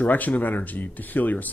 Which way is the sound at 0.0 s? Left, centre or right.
Left.